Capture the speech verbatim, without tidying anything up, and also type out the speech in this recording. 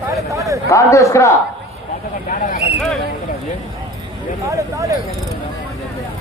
తాడు తీసుకురా.